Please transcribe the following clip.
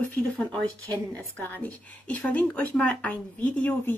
Viele von euch kennen es gar nicht. Ich verlinke euch mal ein Video, wie